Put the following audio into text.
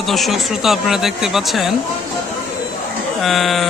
দর্শক শ্রোতা, আপনারা দেখতে পাচ্ছেন।